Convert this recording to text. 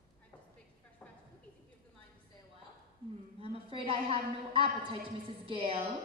I've just baked a fresh batch of cookies if you have the mind to stay a while. I'm afraid I have no appetite, Mrs. Gale.